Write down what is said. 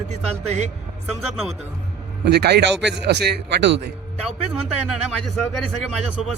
चालतं हे समजत नव्हतं. म्हणजे काही डावपेच असे वाटत होते. डावपेच म्हणता येणार नाही, माझे सहकारी सगळे माझ्यासोबत.